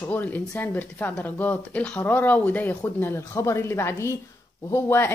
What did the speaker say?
شعور الإنسان بارتفاع درجات الحرارة. وده ياخدنا للخبر اللي بعديه، وهو.